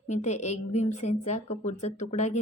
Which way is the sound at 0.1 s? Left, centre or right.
Left.